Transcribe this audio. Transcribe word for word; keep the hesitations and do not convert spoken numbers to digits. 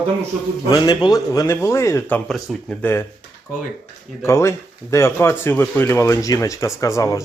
Тому що тут Ви не були, ви не були там присутні, де Коли? І де? Коли? Де акацію випилювали, жіночка сказала.